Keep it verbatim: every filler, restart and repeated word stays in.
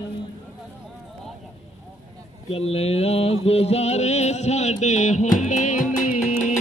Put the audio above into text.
कलियां गुजारे साडे हुंदे।